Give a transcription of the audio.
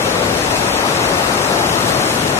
(no speech)